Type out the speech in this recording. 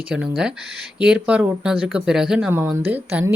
ஓட்டிக்கணுங்க. ஏற்பார் ஓட்டினதற்கு பிறகு நம்ம வந்து தண்ணி.